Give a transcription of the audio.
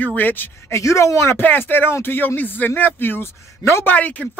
You're rich and you don't want to pass that on to your nieces and nephews, nobody can.